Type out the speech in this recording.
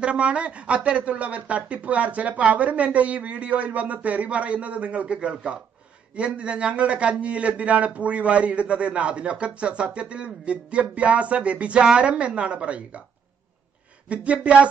കേന്ദ്രമാണ്. അത്തരത്തിലുള്ളവർ തട്ടിപ്പുകാർ. ചിലപ്പോൾ അവരും എന്റെ ഈ വീഡിയോയിൽ വന്ന് തെറി പറയുന്നത് നിങ്ങൾക്ക് കേൾക്കാം. എന്തിനാ ഞങ്ങളുടെ കഞ്ഞിയിൽ എന്തിനാണ് പൂഴി വാരി ഇടുന്നത് എന്ന്. അതിനൊക്കെ സത്യത്തിൽ വിദ്യാഭ്യാസ വ്യഭിചാരം എന്നാണ് പറയുക. വിദ്യാഭ്യാസ.